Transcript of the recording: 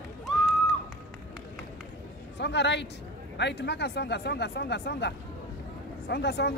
Songa right. Right maka songa, songa, songa, songa. Songa, songa.